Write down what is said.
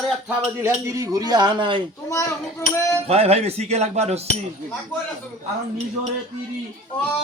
8টা বাজিল, হে তিৰি ঘূৰি অহা নাই। তোমাৰ অনুক্ৰমে। ভাই ভাই বেছিকে লাগবা ধৰছি। কাৰণ নিজৰে তিৰি।